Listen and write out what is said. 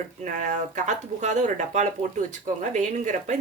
காற்று புகாத ஒரு டப்பாவில் போட்டு வச்சுக்கோங்க. வேணுங்கிறப்ப.